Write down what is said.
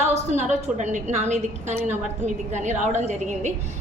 వస్తున్నారో చూడండి, నా మీదకి కానీ నా భర్త మీదకి కానీ రావడం జరిగింది.